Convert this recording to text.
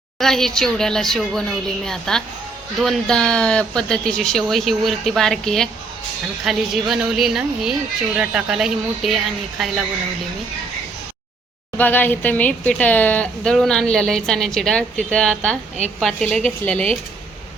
बघा, ही चिवड्याला शेव बनवली मी आता. दोन पद्धतीची शेव आहे. ही वरती बारकी आहे आणि खाली जी बनवली ना ही चिवडा टाकायला ही मोठी आहे आणि खायला बनवली मी. बघा, इथं मी पीठ दळून आणलेलं आहे चण्याची डाळ. तिथं आता एक पातेलं घेतलेलं आहे.